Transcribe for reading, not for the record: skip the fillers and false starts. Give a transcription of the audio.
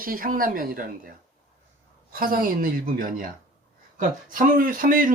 향남면이라는 데야. 화성에 있는 일부 면이야. 그러니까 3.1